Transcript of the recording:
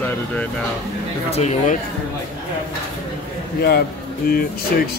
Excited right now. If you take a look, we got the Shake.